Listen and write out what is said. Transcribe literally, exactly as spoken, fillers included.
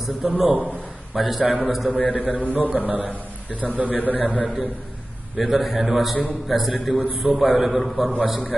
असेल तर नो. माझ्या शाळेमध्ये नसल्यामुळे या ठिकाणी मी नो करणार आहे. त्याच्यानंतर whether hand writing whether hand washing facility with soap available for washing.